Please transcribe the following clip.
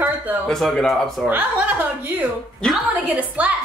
Hurt though. Let's hug it out. I'm sorry. I want to hug you. I want to get a slap.